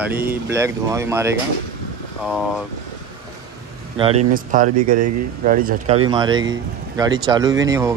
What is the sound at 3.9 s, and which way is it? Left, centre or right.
Speech, centre.